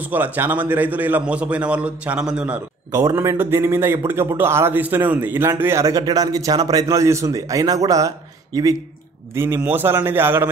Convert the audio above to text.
చూసుకోవాలి. చాలా మంది రైతులు ఇలా మోసపోయిన వాళ్ళు చాలా మంది ఉన్నారు. గవర్నమెంట్ దీని మీద ఎప్పటికప్పుడు ఆరా తీస్తూనే ఉంది. ఇలాంటివి అరికట్టడానికి చాలా ప్రయత్నాలు చేస్తుంది. అయినా కూడా ఇవి దీని మోసాలు అనేది ఆగడం.